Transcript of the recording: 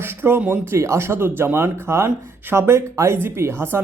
স্বরাষ্ট্রমন্ত্রী আসাদুজ্জামান খান, সাবেক আইজিপি হাসান।